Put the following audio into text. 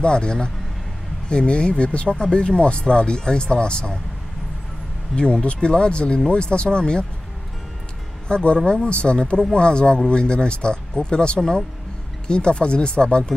Da Arena MRV. Pessoal, acabei de mostrar ali a instalação de um dos pilares ali no estacionamento. Agora vai avançando, né? Por alguma razão a grua ainda não está operacional. Quem está fazendo esse trabalho por